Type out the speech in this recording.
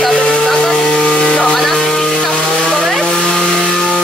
No a nás ještě čeká Puskovec.